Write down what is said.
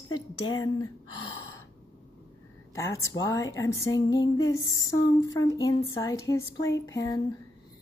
The den. That's why I'm singing this song from inside his playpen.